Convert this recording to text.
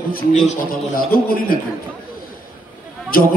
খুব সুন্দর কথা বলে, আদৌ করি না, কিন্তু যখন।